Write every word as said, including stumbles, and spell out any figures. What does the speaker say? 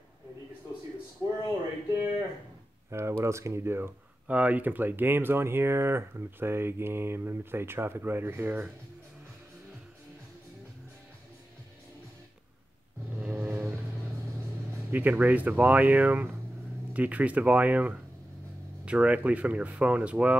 And you can still see the squirrel right there. Uh, what else can you do? Uh, you can play games on here. Let me play a game. Let me play Traffic Rider here. And you can raise the volume, decrease the volume directly from your phone as well.